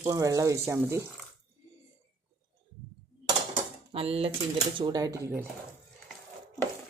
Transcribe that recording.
Spoon വെള്ളം ഒഴിച്ചാൽ മതി. നല്ല ചീഞ്ചട്ടി ചൂടായിട്ടിരിക്കുമല്ലേ.